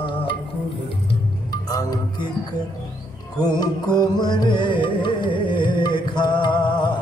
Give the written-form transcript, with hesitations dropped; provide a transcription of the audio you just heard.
කුල අංකික කුංකුම රේඛා.